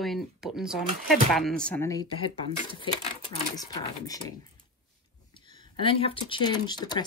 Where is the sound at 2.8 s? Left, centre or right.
Left.